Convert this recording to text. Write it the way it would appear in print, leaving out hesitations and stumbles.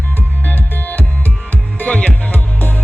เครื่องใหญ่นะครับ